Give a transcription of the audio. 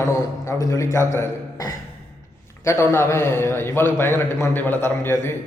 வேணும் அப்படின்னு சொல்லி கேட்குறாரு. கேட்டவுடனே அவன் இவளுக்கு பயங்கர டிமாண்டு, இவளை தர முடியாது.